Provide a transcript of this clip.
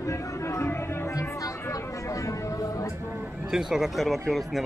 Bütün sokaklara bakıyoruz ne.